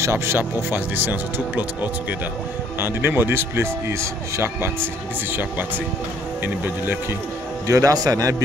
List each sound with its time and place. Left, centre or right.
0.0 s speech: right
7.6 s a man's voice: right